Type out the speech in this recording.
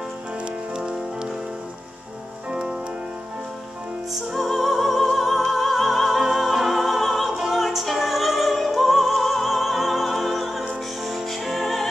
主啊，我天光。